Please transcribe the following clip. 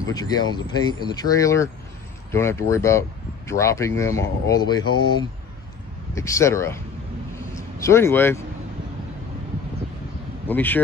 Put your gallons of paint in the trailer. Don't have to worry about dropping them all the way home, etc. So anyway, let me share.